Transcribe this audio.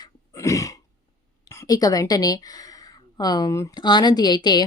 ఇక వెంటనే ఆనంది అయితే.